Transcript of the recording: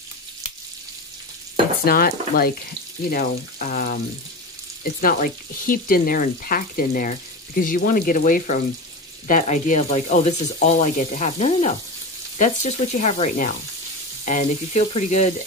It's not like, you know, it's not like heaped in there and packed in there, because you want to get away from that idea of like, oh, this is all I get to have. No, no, no. That's just what you have right now. And if you feel pretty good